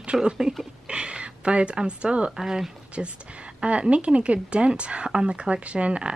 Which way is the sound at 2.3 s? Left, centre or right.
Centre.